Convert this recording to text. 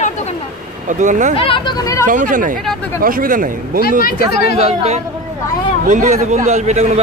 দোকান না, সমস্যা নাই, অসুবিধা নাই। বন্ধুর কাছে বন্ধু আসবে, বন্ধুর কাছে বন্ধু আসবে, এটা কোনো।